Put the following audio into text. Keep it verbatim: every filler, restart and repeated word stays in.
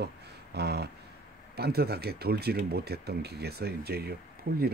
아, 반듯하게 돌지를 못했던 기계에서 이제 폴리를.